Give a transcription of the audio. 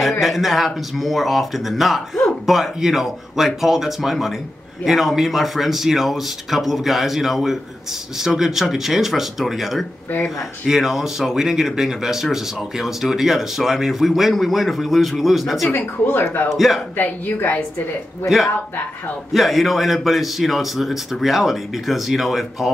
And that happens more often than not. But, you know, like Paul, that's my money. Yeah. You know, me and my friends, you know, it's a couple of guys, you know, it's still a good chunk of change for us to throw together. Very much. You know, so we didn't get a big investor. It's just, okay, let's do it together. So, I mean, if we win, we win. If we lose, we lose. And that's even cooler, though. Yeah. That you guys did it without that help. Yeah, you know, but it's, you know, it's the reality because, you know, if Paul